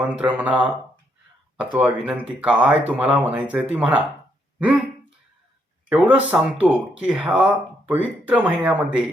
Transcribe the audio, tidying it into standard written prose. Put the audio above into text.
मंत्र म्हणा अथवा विनंती, काय तुम्हाला म्हणायचं ती म्हणा. एवढंच सांगतो की ह्या पवित्र महिन्यामध्ये.